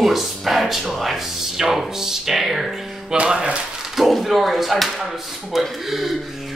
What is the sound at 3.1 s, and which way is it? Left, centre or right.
Speech, centre.